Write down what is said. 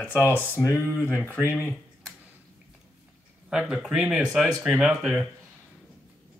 It's all smooth and creamy. Like the creamiest ice cream out there.